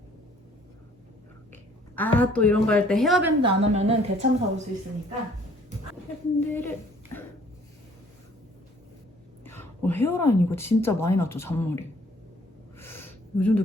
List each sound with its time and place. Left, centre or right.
2.0 s a woman's voice: centre
3.4 s a woman's voice: centre
6.4 s speech: centre
9.4 s a woman's voice: centre
12.8 s a sound: centre